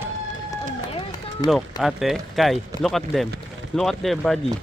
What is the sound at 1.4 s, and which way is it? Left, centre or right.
Speech, centre.